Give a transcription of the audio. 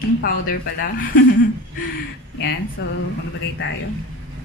Baking powder pala. Yan. So, maglagay tayo.